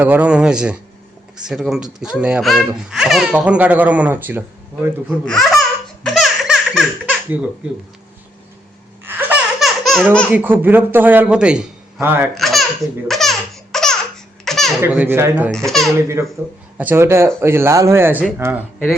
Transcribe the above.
গরম হয়েছে সেরকম তো কিছু নেই আপাতত। কখন কখন গাটা গরম মনে হচ্ছিল? ওই দুপুরবেলা। কি গো, কি গো? এরকম কি খুব বিরক্ত হয় অল্পতেই? হ্যাঁ, এক অল্পতেই বিরক্ত হয়। খেতে চাই অল্পতেই বিরক্ত হয়। না, খেতে গেলে বিরক্ত। আচ্ছা, ওইটা ওই যে লাল হয়ে আছে। হ্যাঁ। এটা।